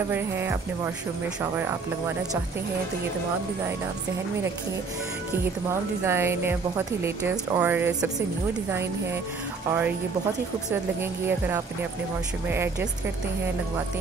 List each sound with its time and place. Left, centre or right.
0.1 s a woman's voice: centre
5.4 s a woman's voice: centre
11.0 s a woman's voice: centre